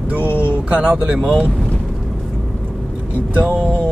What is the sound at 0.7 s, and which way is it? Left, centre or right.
Speech, right.